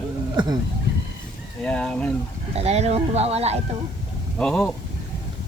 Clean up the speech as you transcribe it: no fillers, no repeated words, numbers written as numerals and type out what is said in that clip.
Kaya man. Tagal na naman mawawala ito. Oho.